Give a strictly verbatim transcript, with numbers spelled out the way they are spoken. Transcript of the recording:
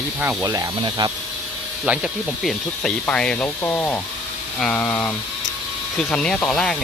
ยี่สิบห้า หัวแหลมนะครับ หลังจากที่ผมเปลี่ยนชุดสีไปแล้วก็ อ่า คือคันนี้ตอนแรก